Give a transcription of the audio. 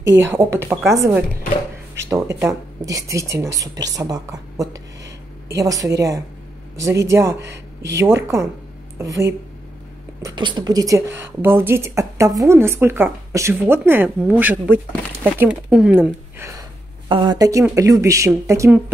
И опыт показывает, что это действительно супер собака. Вот я вас уверяю, заведя Йорка, вы просто будете балдеть от того, насколько животное может быть таким умным, таким любящим, таким